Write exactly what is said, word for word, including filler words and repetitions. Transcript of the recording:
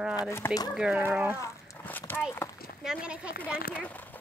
Rada's big girl. All right, now I'm gonna take her down here.